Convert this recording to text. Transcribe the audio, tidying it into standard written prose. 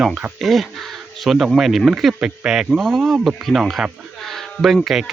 น้องครับ เอ๊ะ สวนดอกไม้นี่มันคือแปลกๆ เนาะ พี่น้องครับ เบิ่งไก